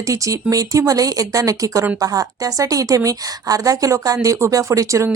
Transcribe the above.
पद्धतीची मेथी मलई एकदा नक्की करून पहा. त्यासाठी इथे मी अर्धा किलो कांदे उभ्या फोडी चिरून.